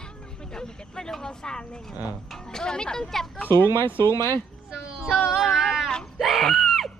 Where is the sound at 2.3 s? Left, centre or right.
Centre.